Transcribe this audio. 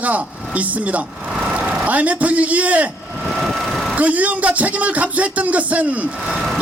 있습니다. IMF 위기에 그 위험과 책임을 감수했던 것은